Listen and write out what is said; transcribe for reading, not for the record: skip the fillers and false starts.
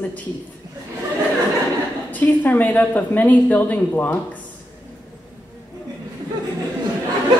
The teeth. Teeth are made up of many building blocks.